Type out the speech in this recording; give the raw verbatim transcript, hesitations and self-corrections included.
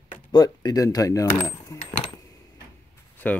But it doesn't tighten down on that. So.